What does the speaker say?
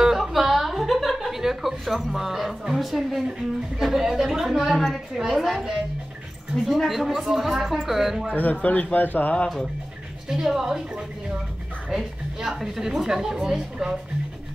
Doch mal. Biene, guck doch mal. Nur schön winken. Der wurde neu. Meine Creole. Regina, komm Nee, du musst gucken. Das hat völlig weiße Haare. Steht dir aber auch die roten Dinger. Echt? Ja. Die dreht sich ja nicht um. Sieht echt gut aus.